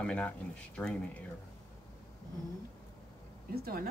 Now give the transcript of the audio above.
Coming out in the streaming era. Mm-hmm. It's doing.